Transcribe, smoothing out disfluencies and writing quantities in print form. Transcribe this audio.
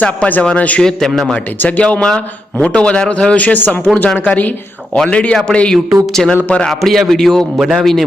આપવા જવાના છે તેમના માટે જગ્યાઓમાં મોટો વધારો થયો છે. સંપૂર્ણ જાણકારી ઓલરેડી આપણે યુટ્યુબ ચેનલ પર આપણી આ વિડીયો બનાવીને.